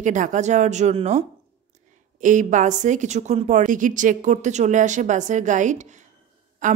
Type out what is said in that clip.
ঢাকা যাওয়ার জন্য। এই বাসে কিছুক্ষণ পর টিকিট চেক করতে চলে আসে বাসের গাইড।